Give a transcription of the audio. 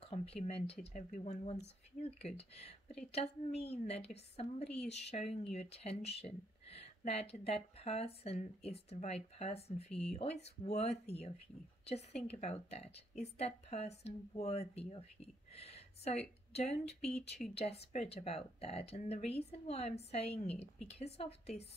Complimented, everyone wants to feel good. But it doesn't mean that if somebody is showing you attention, that that person is the right person for you or is worthy of you. Just think about that. Is that person worthy of you? So don't be too desperate about that. And the reason why I'm saying it, because of this